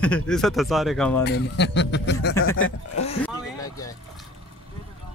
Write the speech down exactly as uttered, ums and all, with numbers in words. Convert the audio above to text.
इस तो सारे काम आने।